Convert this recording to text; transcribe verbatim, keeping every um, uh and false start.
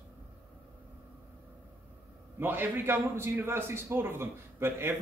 Not every government was universally supportive of them, but every